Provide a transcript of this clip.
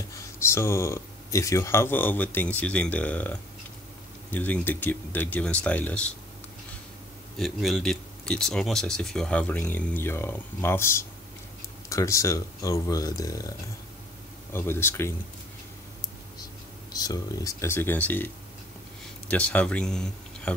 So if you hover over things using the given stylus, it's almost as if you're hovering in your mouse cursor over the screen. So as you can see, just hovering.